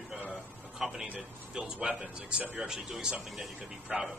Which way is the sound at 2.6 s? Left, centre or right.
Centre.